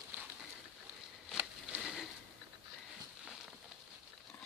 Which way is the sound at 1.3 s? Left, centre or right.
Centre.